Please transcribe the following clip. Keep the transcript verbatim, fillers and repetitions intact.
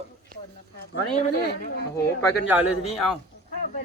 มานี่มานี่โอ้โห ไปกันใหญ่เลยทีนี้เอา